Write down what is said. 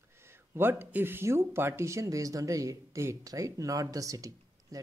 What if you partition based on the date, right? Not the city.